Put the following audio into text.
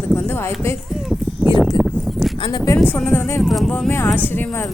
வந்து வாய்ப்பே இருக்குது. அந்த பெண் சொன்னது வந்து எனக்கு ரொம்பவுமே ஆச்சரியமாக.